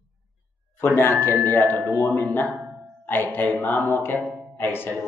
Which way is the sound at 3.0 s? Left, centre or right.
Left.